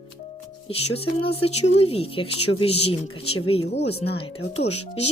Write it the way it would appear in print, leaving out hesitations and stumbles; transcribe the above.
І що це в нас за чоловік, якщо ви жінка, чи ви його знаєте? Отож,